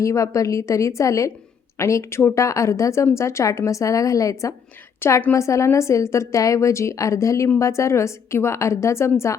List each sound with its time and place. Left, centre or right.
0.0 s a woman's voice: left
3.7 s a woman's voice: left
4.9 s a woman's voice: left